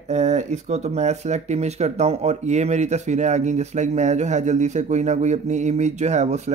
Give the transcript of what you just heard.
इसको तो मैं सेलेक्ट इमेज करता हूँ और ये मेरी तस्वीरें आ गई। जस्ट लाइक मैं जो है जल्दी से कोई ना कोई अपनी इमेज जो है वो।